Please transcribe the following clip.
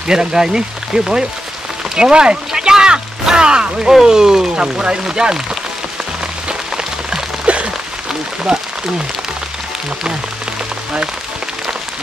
Biar agak ini. Yuk, bawa yuk. Bye bye. Aja. Oh. Campur air hujan. Coba ini anaknya. Baik.